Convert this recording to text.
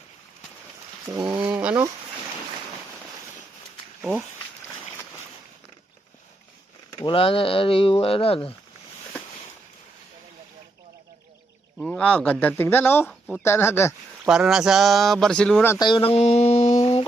Yung ano? Oh. Wala na, wala na. Ah, ganda tingnan oh. Puta na, para nasa Barcelona tayo ng.